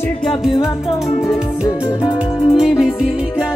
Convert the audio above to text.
Got you tendresse, mi.